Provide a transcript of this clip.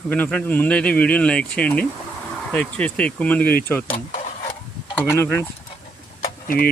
ఓకేనా ఫ్రెండ్స్, ముందైతే వీడియోని లైక్ చేయండి. లైక్ చేస్తే ఎక్కువ మందికి రీచ్ అవుతుంది. ఓకేనా ఫ్రెండ్స్, ఈ.